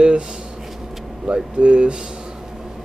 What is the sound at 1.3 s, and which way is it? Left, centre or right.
Speech, right.